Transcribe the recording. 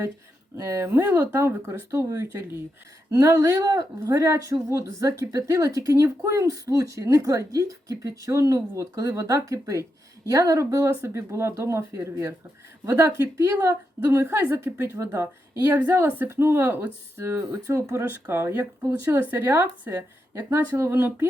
Мило, там використовують олію. Налила в гарячу воду, закипятила, тільки ні в коєму случаї не кладіть в кипячену воду, коли вода кипить. Я наробила собі, була дома фейерверка. Вода кипіла, думаю, хай закипить вода. І я взяла, сипнула оцього порошка. Як вийшла реакція, як почало воно пінити,